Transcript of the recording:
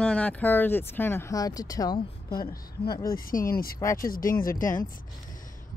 On our cars, it's kind of hard to tell, but I'm not really seeing any scratches, dings, or dents.